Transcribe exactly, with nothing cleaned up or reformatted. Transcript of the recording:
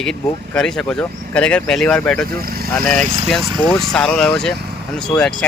Ticket book કરી શકો છો. ખરેખર પહેલી વાર બેઠો છું અને એક્સપિરિયન્સ બહુ જ સારો રહ્યો છે અને સો એક્સાઇટ.